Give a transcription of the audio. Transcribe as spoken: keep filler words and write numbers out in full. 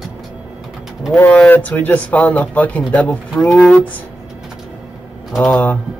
What? We just found the fucking devil fruit. Uh.